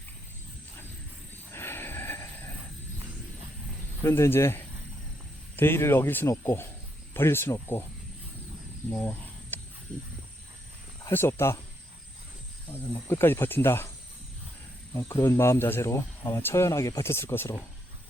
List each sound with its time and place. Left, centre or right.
1.5 s wild animals: left
4.0 s speech: left
6.2 s speech: left
9.1 s a sound: left
11.1 s speech: left
12.8 s speech: left
15.0 s speech: left
16.6 s speech: left